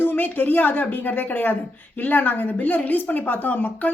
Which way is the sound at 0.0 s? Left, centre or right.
Left.